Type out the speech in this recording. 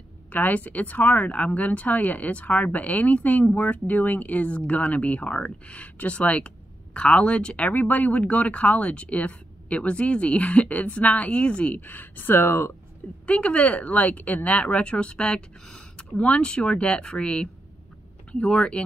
Guys, it's hard. I'm going to tell you, it's hard, but anything worth doing is going to be hard. Just like college, everybody would go to college if it was easy. It's not easy. So think of it like in that retrospect, once you're debt-free, your